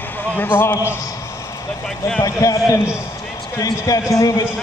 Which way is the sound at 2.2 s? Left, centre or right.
Left.